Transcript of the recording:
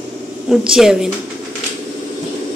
Mujiawin.